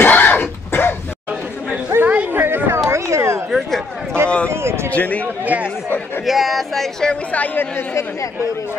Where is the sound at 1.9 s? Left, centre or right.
Right.